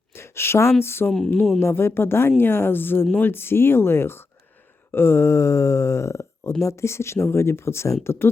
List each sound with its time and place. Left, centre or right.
0.1 s a sound: left
0.8 s speech: left
1.0 s speech: centre
1.5 s speech: left
8.0 s speech: left